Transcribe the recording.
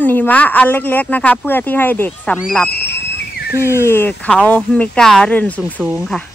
หิมะอันเล็กๆนะคะ เพื่อที่ให้เด็กสำหรับ ที่เขาไม่กล้าเล่นสูงๆค่ะ